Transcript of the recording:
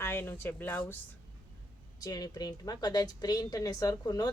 આ એનું છે બ્લાઉઝ ઝીણી પ્રિન્ટમાં. કદાચ પ્રિન્ટ અને સરખું ન.